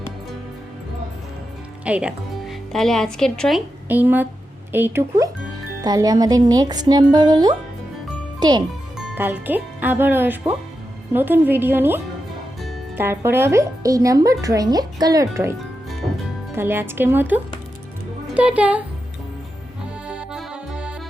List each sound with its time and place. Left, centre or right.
1.8 s a child's voice: centre
9.0 s speech: centre
16.6 s speech: centre
20.1 s accordion: centre